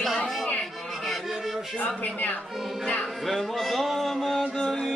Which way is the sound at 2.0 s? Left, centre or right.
Left.